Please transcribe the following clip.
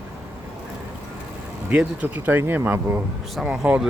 Biedy to tutaj nie ma, bo samochody.